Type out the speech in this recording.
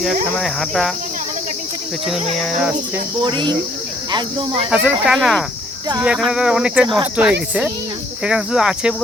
চিড়িয়াখানায় হাঁটা, পেছনে মেয়েরা আসছে। বোরিং একদম। আসলে তা না, চিড়িয়াখানাটা অনেকটাই নষ্ট হয়ে গেছে, এখানে শুধু আছে।